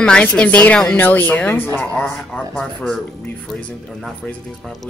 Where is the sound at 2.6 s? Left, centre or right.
Centre.